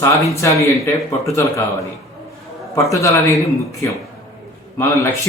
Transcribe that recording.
సాధించాలి అంటే పట్టుదల కావాలి. పట్టుదల అనేది ముఖ్యం. మన లక్ష్యం.